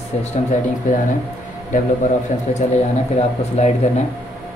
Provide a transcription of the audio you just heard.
System settings पे जाना है, डेवलपर ऑप्शंस पे चले जाना है, फिर आपको स्लाइड करना है।